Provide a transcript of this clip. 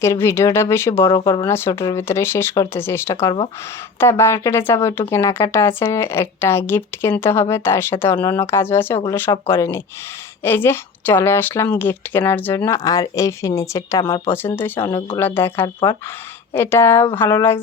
ভিডিওটা বেশি বড় করব না, ছোটোর ভিতরে শেষ করতে চেষ্টা করব। তাই মার্কেটে যাবো, একটু কেনাকাটা আছে, একটা গিফট কিনতে হবে, তার সাথে অন্য অন্য কাজও আছে, ওগুলো সব করে নিই। এই যে চলে আসলাম গিফট কেনার জন্য। আর এই ফার্নিচারটা আমার পছন্দ হয়েছে, অনেকগুলো দেখার পর এটা ভালো লাগছে।